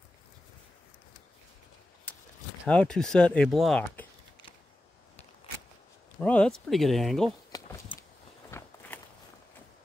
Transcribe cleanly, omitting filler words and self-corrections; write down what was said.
How to set a block. Oh, that's a pretty good angle.